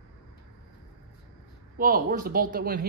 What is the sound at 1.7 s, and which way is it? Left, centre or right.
Speech, right.